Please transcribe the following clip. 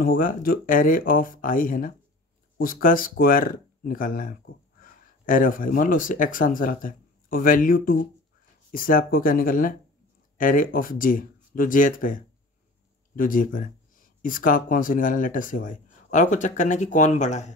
होगा जो array of आई है ना, उसका स्क्वायर निकालना है आपको। एरे ऑफ आई मान लो उससे एक्स आंसर आता है और वैल्यू 2, इससे आपको क्या निकालना है, एरे ऑफ जे, जो जेथ पे है, जो जे पर है, इसका आप कौन से निकालना है, लेटर से वाई। और आपको चेक करना है कि कौन बड़ा है।